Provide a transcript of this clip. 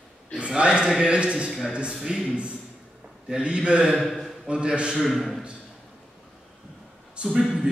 Das Reich der Gerechtigkeit, des Friedens, der Liebe und der Schönheit. So bitten wir.